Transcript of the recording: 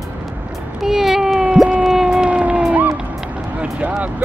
Yay! Good job.